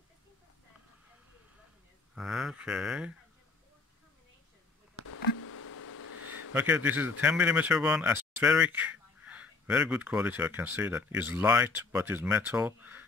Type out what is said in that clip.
Okay. Okay, this is a 10 millimeter one, aspheric. Very good quality, I can say that. It's light, but it's metal.